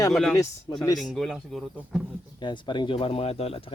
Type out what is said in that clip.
Mabilis, mabilis. Isang linggo lang siguro to. Yan, si Paring Jomar mga idol. At saka